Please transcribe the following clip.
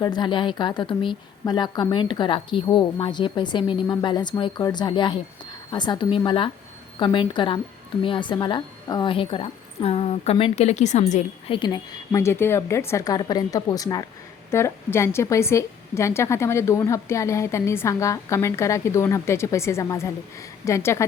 Cut झाले आहे का? तर तुम्ही मला कमेंट करा की हो, माझे पैसे मिनिमम बॅलन्समुळे कट झाले आहे, असा तुम्ही मला कमेंट करा. तुम्ही असं मला हे करा, कमेंट केलं की समजेल, आहे की नाही? म्हणजे ते अपडेट सरकारपर्यंत पोचणार. तर ज्यांचे पैसे, ज्यांच्या खात्यामध्ये 2 हप्ते आले आहे त्यांनी सांगा, कमेंट करा की 2 हप्त्याचे पैसे जमा झाले. ज्यांच्या खात्यात